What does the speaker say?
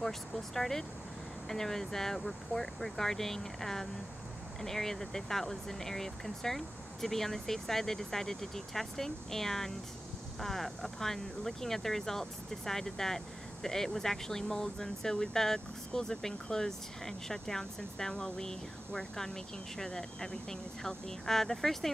Before school started, and there was a report regarding an area that they thought was an area of concern. To be on the safe side, they decided to do testing, and upon looking at the results, decided that it was actually molds, and so the schools have been closed and shut down since then while we work on making sure that everything is healthy. The first thing